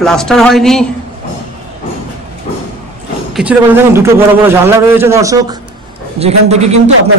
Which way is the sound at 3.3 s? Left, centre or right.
Centre.